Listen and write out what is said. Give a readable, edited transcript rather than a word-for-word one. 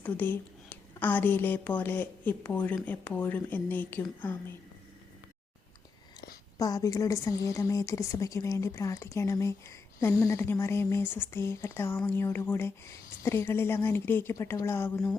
സ്തുതി. ആദിയിലെ പോലെ ഇപ്പോഴും എപ്പോഴും എന്നേക്കും. ആമേൻ. പാപികളുടെ സങ്കേതമേ, തിരുസഭയ്ക്ക് വേണ്ടി പ്രാർത്ഥിക്കണമേ. നന്മ നിറഞ്ഞ മറിയമേ സ്വസ്തി, കർത്താവ് അങ്ങയോടുകൂടെ സ്ത്രീകളിൽ അങ്ങ് അനുഗ്രഹിക്കപ്പെട്ടവളാകുന്നു.